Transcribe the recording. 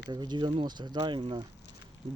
Как в 90-х, да, именно.